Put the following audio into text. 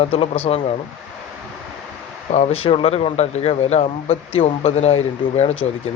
അകത്തുള്ള പ്രസവം കാണും. അപ്പോൾ ആവശ്യമുള്ളവർ കോൺടാക്ട് ചെയ്യുക. വില 59,000 രൂപയാണ് ചോദിക്കുന്നത്.